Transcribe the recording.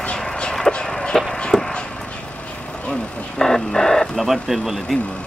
Bueno, me faltó la parte del boletín, ¿no?